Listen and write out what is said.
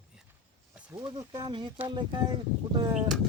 रोजच काम हे चाललंय काय कुठं?